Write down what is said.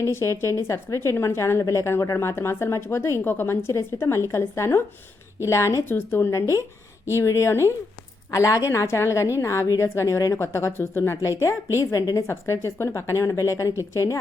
Share చేయండి, subscribe చేయండి. మన channel bell icon కొట్టడం మాత్రం అసలు మర్చిపోద్దు. ఇంకొక మంచి రెసిపీతో మళ్ళీ కలుస్తాను. ఇలానే చూస్తూ ఉండండి ఈ వీడియోని. అలాగే నా ఛానల్ కానీ నా వీడియోస్ కానీ ఎవరైనా కొత్తగా చూస్తున్నట్లయితే ప్లీజ్ వెంటనే సబ్స్క్రైబ్ చేసుకొని పక్కనే ఉన్న bell icon click చేయండి.